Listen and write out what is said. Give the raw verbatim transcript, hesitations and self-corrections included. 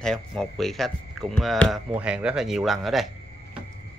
Theo một vị khách cũng uh, mua hàng rất là nhiều lần ở đây.